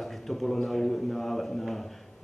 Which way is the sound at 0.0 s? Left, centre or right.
Centre.